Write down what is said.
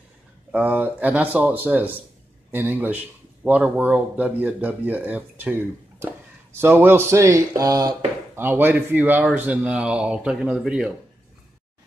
And that's all it says in English. Waterworld WWF2. So we'll see. I'll wait a few hours and I'll take another video.